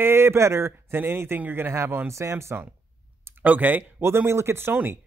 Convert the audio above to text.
better than anything you're going to have on Samsung. Okay, well then we look at Sony.